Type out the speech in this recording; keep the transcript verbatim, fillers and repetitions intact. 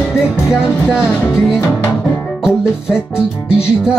Dei cantanti con gli effetti digitali.